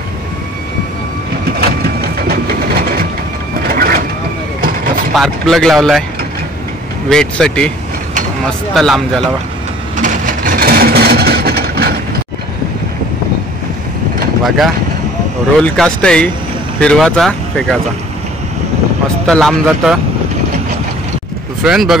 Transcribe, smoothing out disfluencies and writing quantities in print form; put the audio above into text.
Spark plug लावलाय वेटसाठी, मस्त लांब झाला बघा. रोल कास्ट आहे, फिरवाचा फेकाचा, मस्त लांब जातं. फ्रेंड बघा.